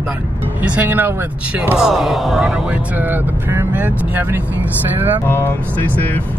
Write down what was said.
Done. He's hanging out with chicks, dude. We're on our way to the pyramids. Do you have anything to say to them? Stay safe.